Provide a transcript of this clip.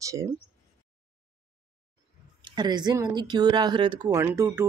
Resin வந்து cure ஆகிறதுக்கு 1 to 2.